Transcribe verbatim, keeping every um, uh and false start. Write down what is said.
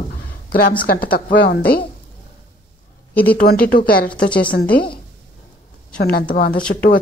Grams కంటే తక్కువే ఉంది. ఇది ట్వంటీ టూ క్యారెట్తో చేసింది. చూడండి ఎంత బాగుందో. చుట్టూ.